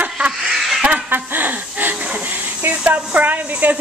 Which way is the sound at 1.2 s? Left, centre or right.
Right.